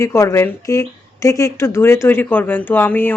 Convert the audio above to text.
করবেন, কেক থেকে একটু দূরে তৈরি করবেন। তো আমি